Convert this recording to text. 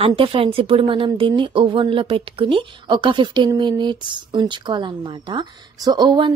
అంతే ఫ్రెండ్స్, ఇప్పుడు మనం దీన్ని ఓవెన్లో పెట్టుకుని ఒక 15 మినిట్స్ ఉంచుకోవాలన్నమాట. So oven.